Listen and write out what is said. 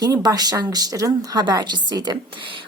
Yeni başlangıçların habercisiydi.